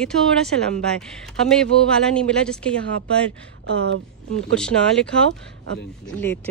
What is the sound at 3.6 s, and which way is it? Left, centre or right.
Speech, right.